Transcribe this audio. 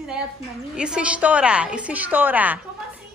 Direto na minha. E se estourar? E se estourar? Como assim?